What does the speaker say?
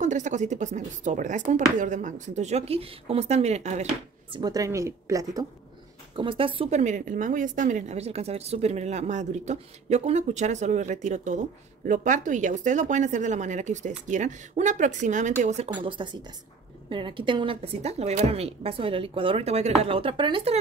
Encontré esta cosita y pues me gustó, ¿verdad? Es como un partidor de mangos. Entonces yo aquí, como están, miren, a ver, voy a traer mi platito. Como está súper, miren, el mango ya está, miren, a ver si alcanza a ver súper, miren, la madurito. Yo con una cuchara solo le retiro todo, lo parto y ya. Ustedes lo pueden hacer de la manera que ustedes quieran. Una aproximadamente yo voy a hacer como dos tacitas. Miren, aquí tengo una tacita, la voy a llevar a mi vaso de la licuadora. Ahorita voy a agregar la otra, pero en esta